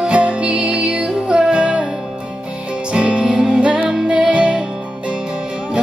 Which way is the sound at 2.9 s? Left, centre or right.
Right.